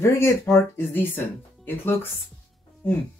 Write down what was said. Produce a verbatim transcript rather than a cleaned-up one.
Variegated part is decent. It looks... Mm.